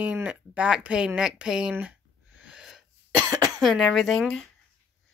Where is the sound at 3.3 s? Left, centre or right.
Right.